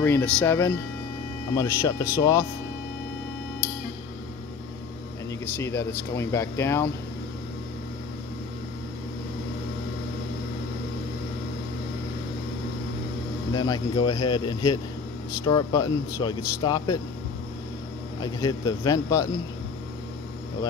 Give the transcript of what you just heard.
3 and a 7. I'm going to shut this off, and you can see that it's going back down. And then I can go ahead and hit the start button so I can stop it. I can hit the vent button. It'll